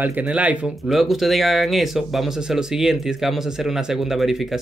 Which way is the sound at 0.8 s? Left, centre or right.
Centre.